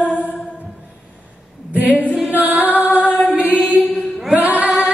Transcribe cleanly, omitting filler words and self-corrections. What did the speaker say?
There's an army rising.